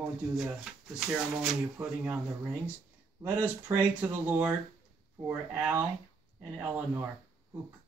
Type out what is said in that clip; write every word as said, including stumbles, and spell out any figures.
Won't do the, the ceremony of putting on the rings. Let us pray to the Lord for Al and Eleanor, who